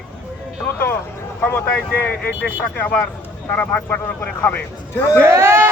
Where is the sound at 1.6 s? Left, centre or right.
Left.